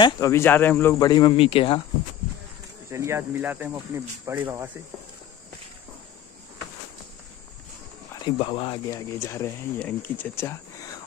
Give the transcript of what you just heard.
तो अभी जा रहे हैं हम लोग बड़ी मम्मी के यहाँ। चलिए आज मिलाते हैं हम अपने बड़े बाबा से। अरे बाबा आगे आगे जा रहे हैं, ये अंकित चचा।